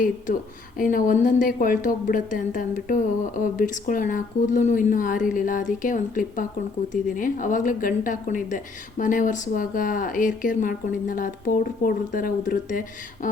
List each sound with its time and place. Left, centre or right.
0.8 s a woman's voice: left